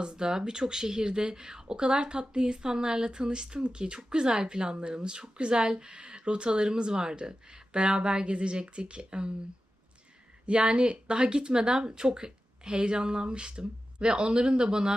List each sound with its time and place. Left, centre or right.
0.0 s a woman's voice: right
10.4 s speech: right